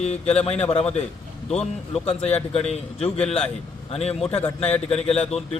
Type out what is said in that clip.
गेल्या महिन्याभरामध्ये दोन लोकांचा या ठिकाणी जीव गेलेला आहे आणि मोठ्या घटना या ठिकाणी गेल्या 2-1.5.